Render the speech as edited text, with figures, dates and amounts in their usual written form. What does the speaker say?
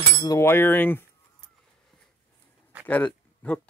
This is the wiring. Got it hooked